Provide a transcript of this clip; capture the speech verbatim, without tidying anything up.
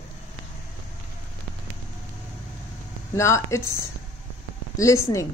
Now it's listening.